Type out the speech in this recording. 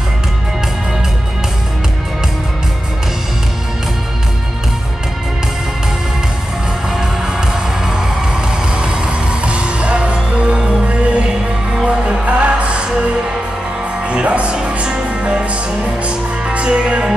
Life is blown away, what did I say? It all seemed to make sense. Taking